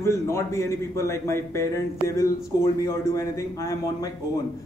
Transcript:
There will not be any people like my parents, they will scold me or do anything. I am on my own.